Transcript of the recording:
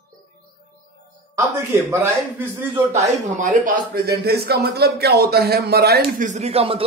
अब देखिए marine fishery जो टाइप हमारे पास प्रेजेंट है, इसका मतलब क्या होता है? मराइन फिशरी का मतलब।